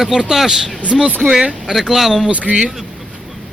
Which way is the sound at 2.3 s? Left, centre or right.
Right.